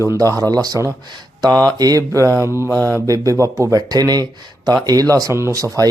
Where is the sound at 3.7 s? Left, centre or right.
Right.